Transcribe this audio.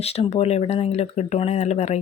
ഇഷ്ടം പോലെ എവിടെ നിന്നെങ്കിലുമൊക്കെ കിട്ടുവാണെങ്കിൽ നല്ല വെറൈറ്റി.